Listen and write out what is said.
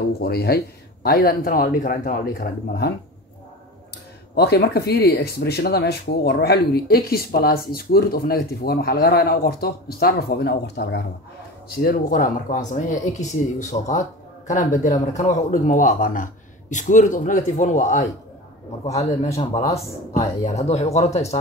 Uu qoran yahay ayadan, intana waa la dhihi karaa, intana waa la dhihi karaa, dhib ma lahan. Okay, marka fiiri expressionada meesha kugu qoran. Waxaa lagu yidhi x plus square root of -1. Waxaa laga rabaa inaa u qorto standard form, inaa u qortaa laga rabaa. Sidee lagu qoraa? Marka waxaan sameynaya x sida igu soo qaad, kanaan bedela. Marka kan waxa u dhigma waa aqaanaa, square root of -1 waa i. Marka waxaa leedahay meeshan plus i ayaa hadda waxay u qoran tahay.